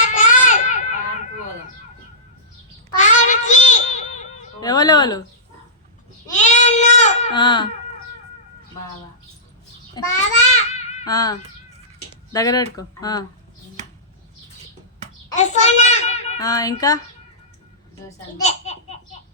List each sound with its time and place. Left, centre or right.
0.0 s a sound: left
3.0 s a sound: left
4.6 s speech: centre
6.3 s baby cry: left
10.0 s speech: centre
10.7 s baby cry: left
12.1 s a sound: centre
12.7 s speech: centre
15.4 s a child's voice: left
16.4 s speech: centre
18.3 s a child's voice: left